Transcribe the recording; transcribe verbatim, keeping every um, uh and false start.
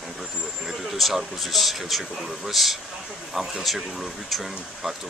კონკრეტულად მედვედევ სარკოზის ხელშეკრულებას. ამ ხელშეკრულებით ჩვენ ფაქტობრივად.